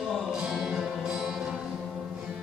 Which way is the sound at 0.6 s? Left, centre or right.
Centre.